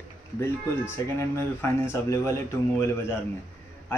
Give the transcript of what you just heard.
बिल्कुल second hand में भी फाइनेंस अवेलेबल है टू मोबाइल बाज़ार में।